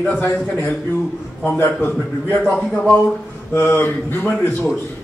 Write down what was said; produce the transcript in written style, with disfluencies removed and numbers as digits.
Data science can help you from that perspective. We are talking about human resource.